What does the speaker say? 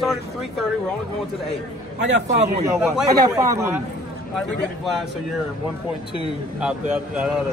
Started at 3:30. We're only going to the 8. I got 5 on you. I got 5 on you. All right, we got flat, so you're 1.2 out that other.